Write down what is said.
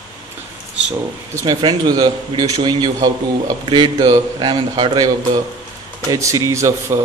So this, my friends, was a video showing you how to upgrade the RAM and the hard drive of the Edge series of